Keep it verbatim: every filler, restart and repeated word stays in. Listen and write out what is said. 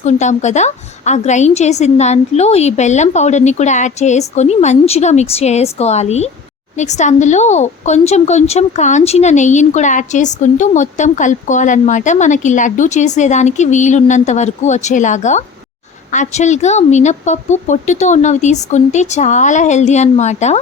చేసుకుంటాం కదా, ఆ గ్రైండ్ చేసిన దాంట్లో ఈ బెల్లం పౌడర్ని కూడా యాడ్ చేసుకొని మంచిగా మిక్స్ చేసుకోవాలి. నెక్స్ట్ అందులో కొంచెం కొంచెం కాంచిన నెయ్యిని కూడా యాడ్ చేసుకుంటూ మొత్తం కలుపుకోవాలన్నమాట, మనకి లడ్డు చేసేదానికి వీలున్నంత వరకు వచ్చేలాగా. యాక్చువల్గా మినప్పప్పు పొట్టుతో ఉన్నవి తీసుకుంటే చాలా హెల్దీ అనమాట.